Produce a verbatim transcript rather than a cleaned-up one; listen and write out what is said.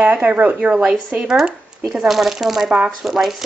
I wrote "You're a lifesaver" because I want to fill my box with lifesavers.